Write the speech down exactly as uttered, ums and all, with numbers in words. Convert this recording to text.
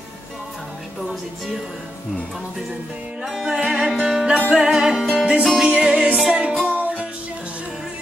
Enfin, j'ai pas osé dire euh, pendant des années. La paix, la paix des oubliés, celle qu'on ne cherche plus.